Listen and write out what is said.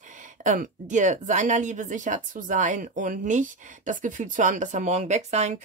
Dir seiner Liebe sicher zu sein und nicht das Gefühl zu haben, dass er morgen weg sein